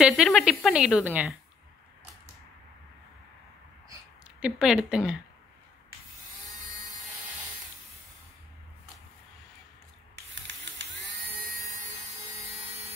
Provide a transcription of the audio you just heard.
சரி, திரும்ப டிப் பண்ணிக்கிட்டு ஊதுங்க. டிப்பை எடுத்துங்க.